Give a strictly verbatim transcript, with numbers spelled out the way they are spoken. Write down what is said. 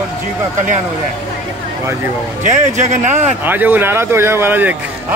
जीव का कल्याण हो जाए। वाह जी वाह। जय जगन्नाथ। आज वो नारा तो हो जाए महाराज एक।